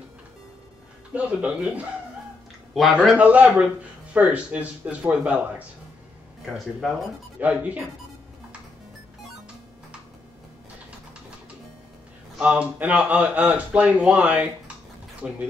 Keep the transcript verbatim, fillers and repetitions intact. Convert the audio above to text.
Not a dungeon. Labyrinth? A labyrinth first is, is for the battle axe. Can I see the battle axe? Uh, you can. Um, and I'll, I'll, I'll explain why when we